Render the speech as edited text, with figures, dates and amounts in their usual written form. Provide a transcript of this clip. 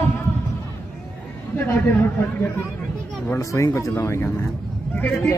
বলটা সুইং করছে দম এখানে।